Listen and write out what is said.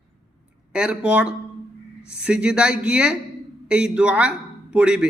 এরপর সিজদায় গিয়ে এই দোয়া পড়িবে।